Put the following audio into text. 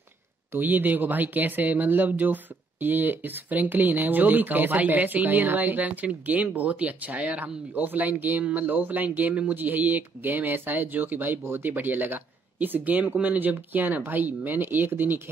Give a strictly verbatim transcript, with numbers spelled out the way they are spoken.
तो ये देखो भाई कैसे मतलब जो ये इस फ्रैंकलिन है वो जो भी कहो भाई, वैसे Indian bike Franklin game बहुत ही अच्छा है यार। हम ऑफलाइन गेम मतलब ऑफलाइन गेम में मुझे यही एक गेम ऐसा है जो कि भाई बहुत ही बढ़िया लगा। इस गेम को मैंने जब किया ना भाई, मैंने एक दिन ही।